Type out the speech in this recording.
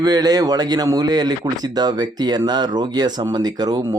ಈ ವೇಳೆ ಒಳಗಿನ ಮೂಲೆಯಲ್ಲಿ ಕುಳಿತಿದ್ದ ವ್ಯಕ್ತಿಯನ್ನ ರೋಗಿಯ ಸಂಬಂಧಿಕರು.